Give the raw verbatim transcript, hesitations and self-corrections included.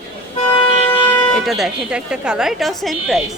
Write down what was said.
এটা দেখেন, এটা একটা কালার, এটাও সেম প্রাইস।